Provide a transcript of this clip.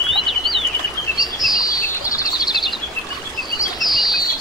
(no speech)